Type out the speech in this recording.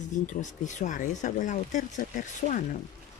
Dintr-o scrisoare sau de la o terță persoană.